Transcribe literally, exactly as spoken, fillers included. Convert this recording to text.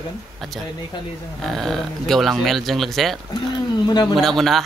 आচ্ছা, गेवलां मेलजों लोगोसे मोना मोना।